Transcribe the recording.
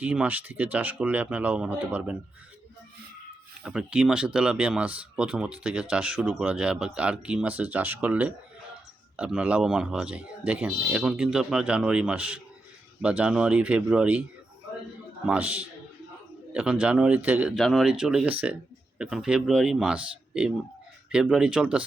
কী মাস থেকে চাষ করলে আপনি লাভবান হতে পারবেন, আপনার কী মাসে তেলাপিয়া মাছ প্রথমত থেকে চাষ শুরু করা যায় বা আর কী মাসে চাষ করলে আপনার লাভবান হওয়া যায়। দেখেন এখন কিন্তু আপনার জানুয়ারি মাস বা জানুয়ারি ফেব্রুয়ারি মাস, এখন জানুয়ারি থেকে জানুয়ারি চলে গেছে, এখন ফেব্রুয়ারি মাস, এই ফেব্রুয়ারি চলতেছে।